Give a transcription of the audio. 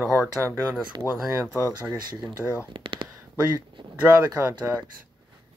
A hard time doing this with one hand, folks, I guess you can tell. But you dry the contacts.